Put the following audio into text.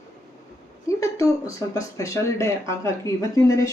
ಇವತ್ತು ಸ್ವಲ್ಪ special day, ಹಾಗಾಗಿ ಇವತ್ತಿಂದಲೇ.